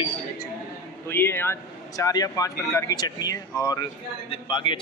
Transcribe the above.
तो ये यहाँ 4 या 5 प्रकार की चटनी है और बाकी।